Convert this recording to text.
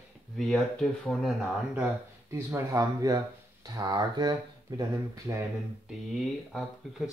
Werte voneinander. Diesmal haben wir Tage mit einem kleinen d abgekürzt.